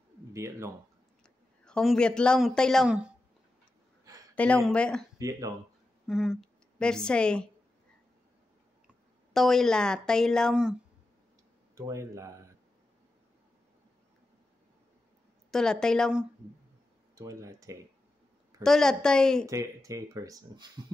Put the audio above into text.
Việt Long. Không Việt Lông, Tây Lông. Tây Lông bé. Việt Long. Ừ. Babe say. Tôi là Tây Lông. Tôi là Tây Lông. Tôi là Tây. Tôi là Tây. Tây person.